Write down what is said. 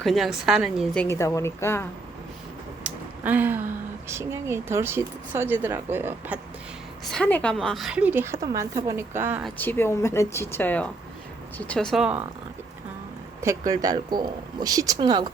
그냥 사는 인생이다 보니까 아휴, 신경이 덜 써지더라고요. 산에 가면 할 일이 하도 많다 보니까 집에 오면은 지쳐요. 지쳐서 댓글 달고 뭐 시청하고.